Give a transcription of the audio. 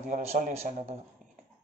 Solution હતું.